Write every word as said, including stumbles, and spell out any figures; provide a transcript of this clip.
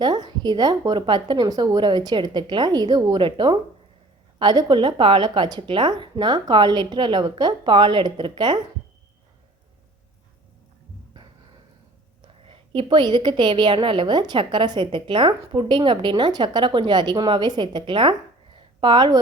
இதை ஒரு பத்து நிமிஷம் ஊற வச்சு எடுத்துக்கலாம். இது ஊறட்டும். அதுக்குள்ளே பாலை காய்ச்சிக்கலாம். நான் கால் லிட்டர் அளவுக்கு பால் எடுத்திருக்கேன். இப்போ இதுக்கு தேவையான அளவு சர்க்கரை சேர்த்துக்கலாம். புட்டிங் அப்படின்னா சர்க்கரை கொஞ்சம் அதிகமாகவே சேர்த்துக்கலாம். பால்.